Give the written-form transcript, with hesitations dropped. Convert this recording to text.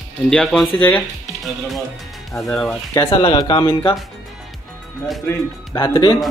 India कौन सी जगह? हैदराबाद। हैदराबाद। कैसा लगा काम इनका? बेहतरीन। बेहतरीन।